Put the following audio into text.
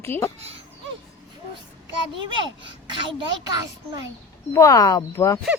কি? ফুচকা দিবে, খাই দাই কাজ নাই। বাবা।